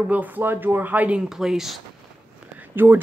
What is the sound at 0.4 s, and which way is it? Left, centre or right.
Speech, right.